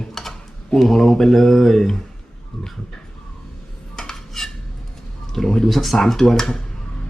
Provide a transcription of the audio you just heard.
กุ้งของเราลงไปเลย นะครับ จะลงให้ดูสัก3ตัวนะครับ